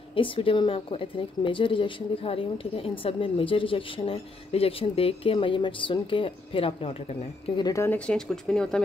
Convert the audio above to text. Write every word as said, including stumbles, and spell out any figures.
इस वीडियो में मैं आपको ethnic major rejection दिखा रही हूँ, ठीक है। इन सब में मेजर रिजेक्शन है। रिजेक्शन देख के, मेजरमेंट सुन के फिर आपने ऑर्डर करना है, क्योंकि रिटर्न एक्सचेंज कुछ भी नहीं होता।